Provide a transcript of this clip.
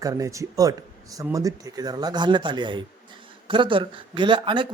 करण्याची अट संबंधित ठेकेदाराला घालण्यात आली आहे. खरं तर गेल्या अनेक